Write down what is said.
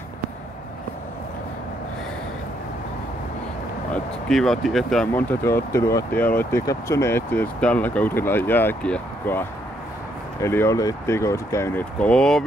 Kiva tietää, monta ottelua te olette katsoneet tällä kaudella jääkiekkoa. Eli oletteko käyneet?